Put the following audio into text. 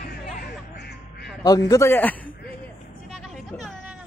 哦，唔得嘢。